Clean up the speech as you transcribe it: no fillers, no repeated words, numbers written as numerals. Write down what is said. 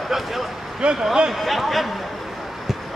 Dön, dön. Gel, gel.